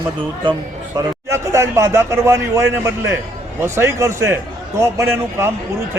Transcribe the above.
દૂતમ શરણ. કદાચ બાધા કરવાની હોય ને બદલે વસઈ કરશે તો પણ એનું કામ પૂરું થઈ.